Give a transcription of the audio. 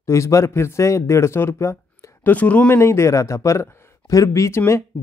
तो इस बार फिर से 150 रुपया तो शुरू में नहीं दे रहा था, पर फिर बीच में।